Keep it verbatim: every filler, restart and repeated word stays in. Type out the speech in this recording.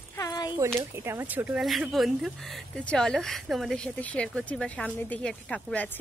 High বলো, এটা আমার ছোটবেলার বন্ধু। তো চলো তোমাদের সাথে শেয়ার করছি, বা সামনে দেখি একটা ঠাকুর আছে।